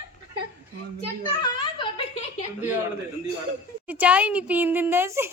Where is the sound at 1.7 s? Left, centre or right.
Left.